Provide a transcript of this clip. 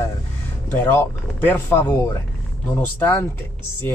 Però per favore, nonostante sia